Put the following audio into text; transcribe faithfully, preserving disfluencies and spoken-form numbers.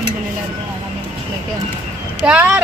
Alhamdulillah. Dar.